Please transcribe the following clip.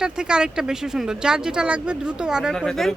থেকে আরেকটা বেশি সুন্দর। যার যেটা লাগবে দ্রুত অর্ডার করবেন।